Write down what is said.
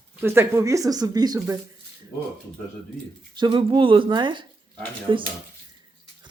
Хтось так повісив собі, щоб, О, тут даже дві. щоб було, знаєш? А, ні, одна.